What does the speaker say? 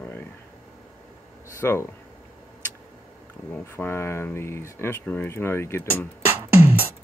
Alright. So I'm gonna find these instruments. You know, you get them.